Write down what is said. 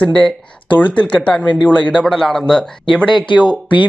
തൊഴുത്തിൽ കെട്ടാൻ വേണ്ടിയുള്ള ഇടപെടലാണെന്ന് എവിടെയൊക്കെയോ പി.